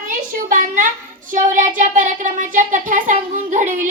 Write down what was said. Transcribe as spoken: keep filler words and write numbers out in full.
शिवबांना शौर्याच्या पराक्रमाच्या कथा सांगून घडविले.